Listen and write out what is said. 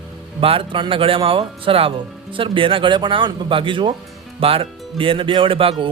12 ત્રણના ઘડિયામાં આવો સર? આવો સર. બેના ઘડિયા પણ આવો ને, ભાગી જુઓ. 12, બે ને બે વડે ભાગો.